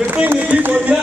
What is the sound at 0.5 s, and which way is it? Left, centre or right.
Speech, right.